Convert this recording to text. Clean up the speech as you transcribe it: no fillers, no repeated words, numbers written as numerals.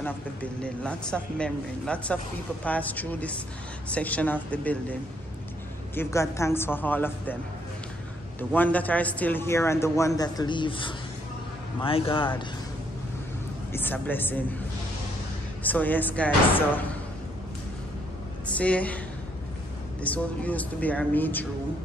Of the building, lots of memory, lots of people pass through this section of the building. Give God thanks for all of them. The one that are still here and the one that leave. My God, it's a blessing. So yes, guys, so see, this was used to be our meat room.